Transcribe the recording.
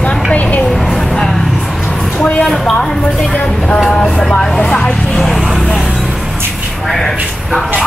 បានពីរអីមួយយករបស់ហើយមួយទៀតយកសបាយទៅសក់ឲ្យជី។